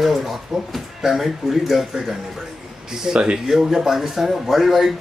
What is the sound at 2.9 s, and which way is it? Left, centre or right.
Speech, centre.